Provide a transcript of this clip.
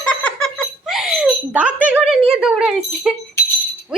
দাঁতে করে নিয়ে দৌড়াইছে।